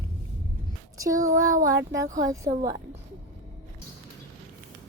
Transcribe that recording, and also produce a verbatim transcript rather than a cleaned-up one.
ชื่อว่าวัดนครสวรรค์